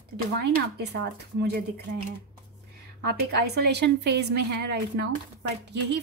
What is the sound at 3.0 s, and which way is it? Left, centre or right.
A woman's voice, right.